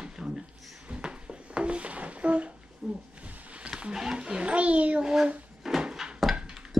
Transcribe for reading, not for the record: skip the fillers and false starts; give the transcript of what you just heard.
Donuts. Oh, thank you.